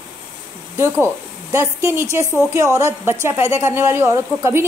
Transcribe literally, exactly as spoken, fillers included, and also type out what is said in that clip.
देखो, दस के नीचे सो के औरत, बच्चा पैदा करने वाली औरत को कभी नहीं।